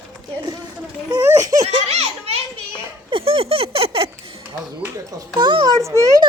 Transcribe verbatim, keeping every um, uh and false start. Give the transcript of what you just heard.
వాడు స్పీడ్.